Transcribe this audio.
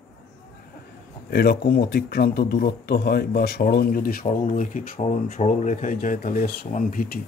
এরকম অতিক্রান্ত দূরত্ব হয়, বা সরণ যদি সরল রৈখিক সরল রেখায় যায় তাহলে এস সমান ভিটি।